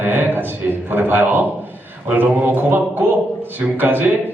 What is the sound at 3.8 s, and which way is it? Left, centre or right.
Speech, right.